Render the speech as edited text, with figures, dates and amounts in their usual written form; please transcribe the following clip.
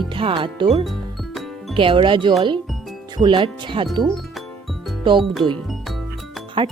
মিঠা আতর, কেওড়া জল, ছোলার ছাতু, টক দই। আর।